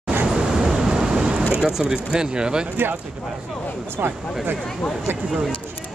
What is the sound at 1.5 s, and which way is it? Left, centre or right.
Speech, centre.